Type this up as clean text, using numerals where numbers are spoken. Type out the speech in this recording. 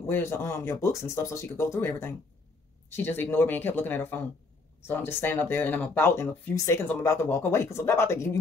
Where's your books and stuff so she could go through everything? She just ignored me and kept looking at her phone. So I'm just standing up there, and I'm about, in a few seconds, I'm about to walk away because I'm not about to give you